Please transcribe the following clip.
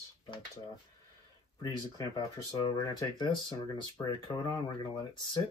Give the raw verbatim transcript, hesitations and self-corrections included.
But uh, pretty easy to clean up after. So we're gonna take this and we're gonna spray a coat on. We're gonna let it sit.